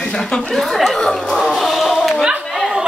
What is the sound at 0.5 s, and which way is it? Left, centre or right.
Speech, centre.